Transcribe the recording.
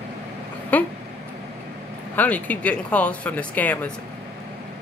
How do you keep getting calls from the scammers?